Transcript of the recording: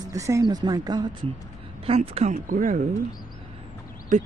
The same as my garden. Plants can't grow.